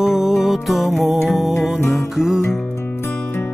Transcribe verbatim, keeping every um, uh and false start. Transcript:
ともなく。